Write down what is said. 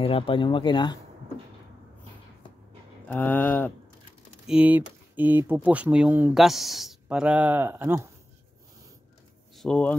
Hirapan yung makina. Ipupush mo yung gas para ano. So ang